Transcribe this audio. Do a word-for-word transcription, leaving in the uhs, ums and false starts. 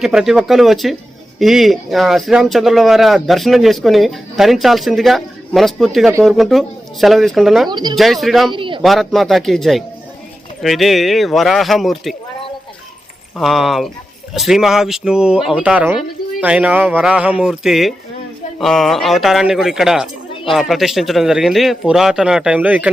ప్రతి ఒక్కరు వచ్చి ఈ ఆ, శ్రీరామచంద్రుల వారి దర్శనం చేసుకుని తరించాల్సిందిగా మనస్ఫూర్తిగా కోరుకుంటూ సెలవు తీసుకుంటున్నా. జై శ్రీరామ్, భారత్ మాతాకి జై. ఇది వరాహమూర్తి, ఆ, శ్రీ మహావిష్ణువు అవతారం అయిన వరాహమూర్తి ఆ, అవతారాన్ని కూడా ఇక్కడ ఆ, ప్రతిష్ఠించడం జరిగింది పురాతన టైంలో ఇక్కడ.